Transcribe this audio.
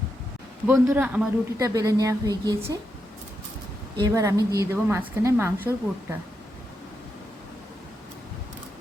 বন্ধুরা, আমার রুটিটা বেলে নেওয়া হয়ে গিয়েছে। এবার আমি দিয়ে দেবো মাঝখানে মাংসর পুরটা।